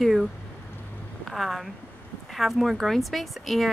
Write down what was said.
To have more growing space.